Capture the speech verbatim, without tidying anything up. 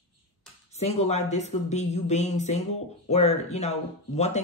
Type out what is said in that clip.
Single life, this could be you being single, or, you know, one thing.